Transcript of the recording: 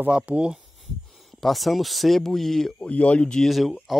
Vapor, passamos sebo e óleo diesel ao